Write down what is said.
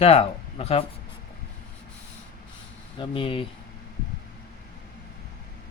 9นะครับ แล้วมี